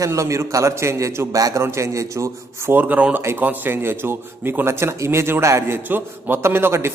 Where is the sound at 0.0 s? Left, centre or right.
Right.